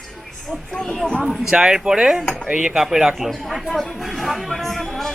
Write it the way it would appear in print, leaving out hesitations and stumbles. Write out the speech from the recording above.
চায়ের পরে এই কাপে রাখলো।